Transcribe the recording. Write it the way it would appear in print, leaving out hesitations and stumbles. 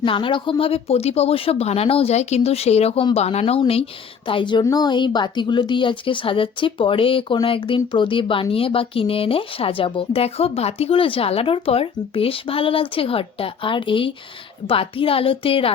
নানা রকমভাবে প্রদীপ অবশ্য বানানোও যায়, কিন্তু সেই রকম বানানোও নেই, তাই জন্য এই বাতিগুলো দিয়ে আজকে সাজাচ্ছি। পরে কোনো একদিন প্রদীপ বানিয়ে বা কিনে এনে সাজাবো। দেখো বাতিগুলো জ্বালানোর পর বেশ ভালো লাগছে ঘরটা। আর এই বাতির আলোতে।